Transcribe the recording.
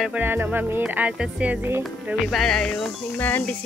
পৰা নমামীৰ আৰ্ট আছে আজি ৰবিবাৰ আৰু ইমান বেছি।